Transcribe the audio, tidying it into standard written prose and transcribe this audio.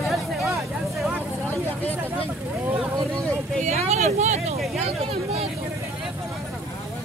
Cuidado con las motos, cuidado con las motos.